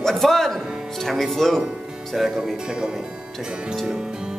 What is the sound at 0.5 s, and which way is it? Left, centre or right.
Music, centre.